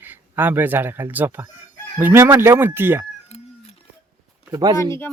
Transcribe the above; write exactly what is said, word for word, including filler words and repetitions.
आंब्या झाडाखाली झोपा. म्हणजे मी म्हणलं म्हणती या तर बाजू.